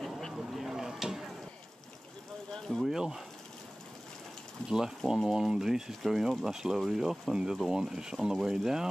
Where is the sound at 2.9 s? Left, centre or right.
Centre.